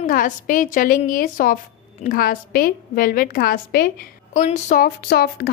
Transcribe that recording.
घास पे चलेंगे, सॉफ्ट घास पे, वेलवेट घास पे, उन सॉफ्ट सॉफ्ट।